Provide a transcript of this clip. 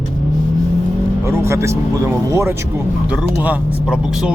Рухатись ми будемо в горочку, друга з пробуксовкою.